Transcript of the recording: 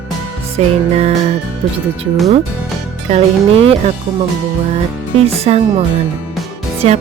Seina 77. Kali ini aku membuat pisang molen. Siap.